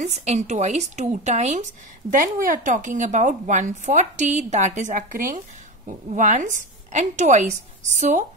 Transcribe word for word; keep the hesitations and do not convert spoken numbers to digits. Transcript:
And twice, two times. Then we are talking about one forty, that is occurring once and twice. So